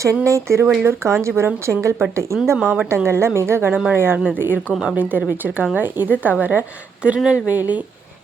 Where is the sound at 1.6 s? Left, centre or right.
Right.